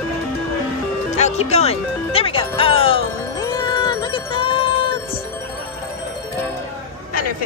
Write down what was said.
Oh, keep going. There we go. Oh, man, look at that.